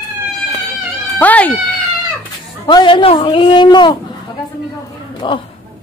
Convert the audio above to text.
Hoy! Hoy, ano? Ang ingay mo. Oh.